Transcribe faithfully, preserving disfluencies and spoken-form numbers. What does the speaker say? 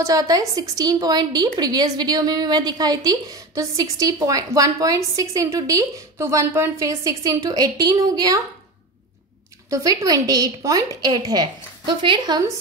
जाता है sixteen point D, previous video में भी मैं दिखाई थी। तो sixty point one point six into D, तो one point six into eighteen हो गया, तो फिर twenty eight point eight है। तो फिर हम।